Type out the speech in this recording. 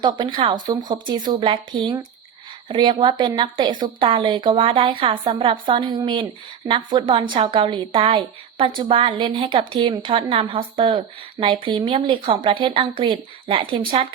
ตกเป็นข่าวซุ่มคบจีซูแบล็คพิงค์ เรียกว่าเป็นนักเตะซุปตาร์เลยก็ว่าได้ค่ะสำหรับซอนฮึงมิน นักฟุตบอลชาวเกาหลีใต้ ปัจจุบันเล่นให้กับทีมท็อตแนมฮอตสเปอร์ในพรีเมียร์ลีกของประเทศอังกฤษ และทีมชาติ